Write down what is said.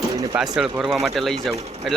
એને પાછળ ભરવા માટે લઈ જાઉં એટલે.